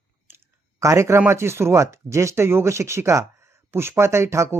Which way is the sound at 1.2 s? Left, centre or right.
Right.